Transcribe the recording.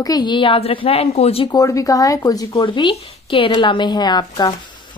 Okay, ये याद रखना है। एंड कोझिकोड भी कहाँ है? कोझिकोड भी केरला में है आपका।